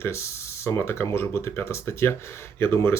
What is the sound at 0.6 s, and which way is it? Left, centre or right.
Speech, left.